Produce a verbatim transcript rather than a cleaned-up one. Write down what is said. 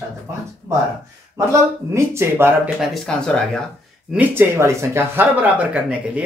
पांच बारह, मतलब नीचे बारह बटे पैंतीस का आंसर आ गया। नीचे वाली संख्या हर बराबर करने के लिए।